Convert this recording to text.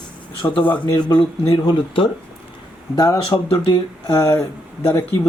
শতভাগ নির্ভুল উত্তর। দ্বারা শব্দটির দ্বারা কি?